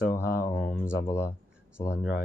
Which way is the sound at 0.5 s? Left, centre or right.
Left.